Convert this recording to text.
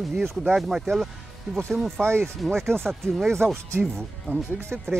Disco, dardo, martelo, e você não faz, não é cansativo, não é exaustivo, a não ser que você treine.